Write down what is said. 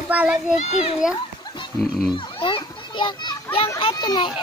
Kepala kayak gitu ya. Yang itu naik.